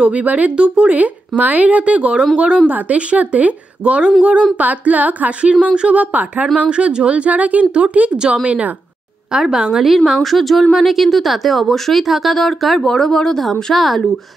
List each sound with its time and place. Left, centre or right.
0.0 s speech: right
4.6 s humming: right
5.8 s speech: right
8.2 s a woman's voice: centre
8.5 s speech: right
9.3 s a woman's voice: centre